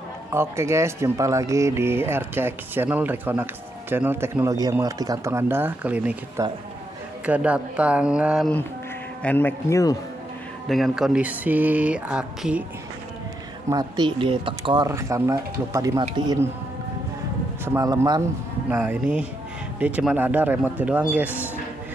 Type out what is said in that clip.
Oke guys, jumpa lagi di RCX Channel, Reconax Channel, teknologi yang mengerti kantong Anda. Kali ini kita kedatangan NMAX New dengan kondisi aki mati di tekor karena lupa dimatiin semalaman. Nah, ini dia cuman ada remote doang guys.